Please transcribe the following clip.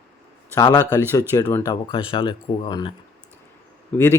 చాలా కలిసి వచ్చేటువంటి అవకాశాలు ఎక్కువగా ఉన్నాయి. వీరికి.